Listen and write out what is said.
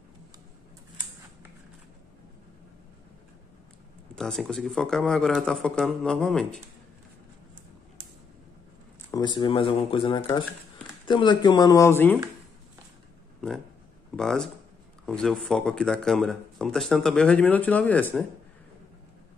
Tá sem conseguir focar, mas agora já tá focando normalmente. Vamos ver se vem mais alguma coisa na caixa. Temos aqui o manualzinho, né? Básico. Vamos ver o foco aqui da câmera. Estamos testando também o Redmi Note 9S, né?